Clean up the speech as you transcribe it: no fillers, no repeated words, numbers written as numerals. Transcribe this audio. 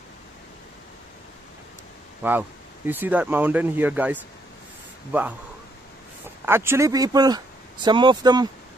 Wow, you see that mountain here, guys? Wow. Actually, people, some of them